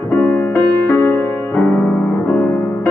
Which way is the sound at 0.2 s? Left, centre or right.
Left.